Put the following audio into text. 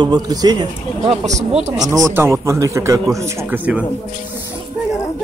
Воскресенье? Да, по субботам. А ну вот там вот смотри, какая кошечка красивая.